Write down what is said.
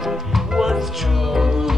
Was true.